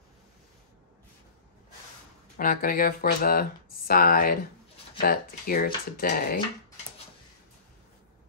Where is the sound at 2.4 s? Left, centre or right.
Left.